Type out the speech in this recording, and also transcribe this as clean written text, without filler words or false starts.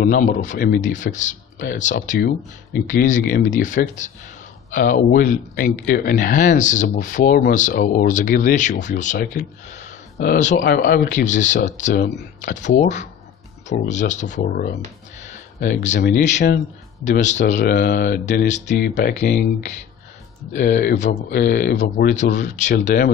Number of MED effects, it's up to you. Increasing MED effect will enhance the performance or the gear ratio of your cycle. So I will keep this at 4 for just for examination. Demister density, packing, evaporator chill diameter.